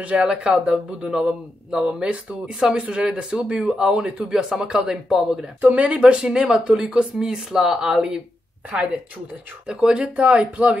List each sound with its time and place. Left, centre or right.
0.0 s speech: centre
5.6 s speech: right
9.7 s speech: centre